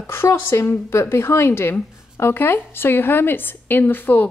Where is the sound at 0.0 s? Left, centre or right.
Left.